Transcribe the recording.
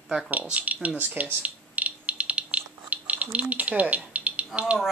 Becquerels in this case. Okay. All right.